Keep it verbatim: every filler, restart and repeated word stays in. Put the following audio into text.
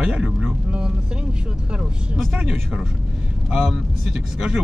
А я люблю. Но настроение почему-то хорошее. Настроение очень хорошее. А, Светик, скажи,